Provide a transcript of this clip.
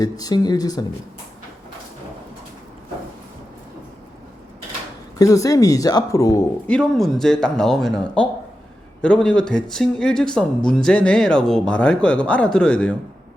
대칭 일직선입니다. 그래서 쌤이 이제 앞으로 이런 문제 딱 나오면은 여러분 이거 대칭 일직선 문제네 라고 말할 거야. 그럼 알아들어야 돼요.